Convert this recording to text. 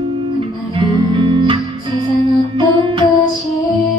난 말야 세상 어떤 것이.